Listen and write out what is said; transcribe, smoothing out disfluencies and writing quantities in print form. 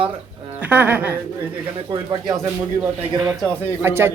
এই যে এখানে কোয়েল পাখি আছে, মুরগি বা টাইগার বাচ্চা আছে, এগুলো।